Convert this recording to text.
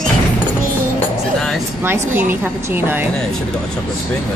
Is it nice? Nice creamy cappuccino. I know, you should have got a chocolate spoon.